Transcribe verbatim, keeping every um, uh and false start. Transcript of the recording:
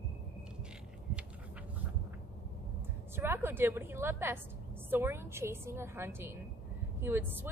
Sirocco did what he loved best, soaring, chasing, and hunting. He would swoop.